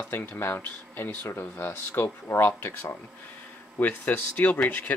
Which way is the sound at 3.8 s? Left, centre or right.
Left.